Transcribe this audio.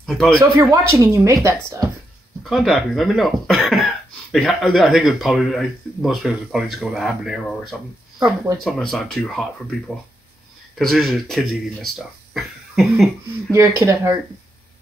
So if you're watching and you make that stuff, contact me. Let me know. Like, I think it probably most people would probably just go with a habanero or something. Probably. Something that's not too hot for people. Because there's just kids eating this stuff. You're a kid at heart.